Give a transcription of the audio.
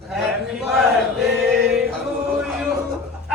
Happy birthday to you.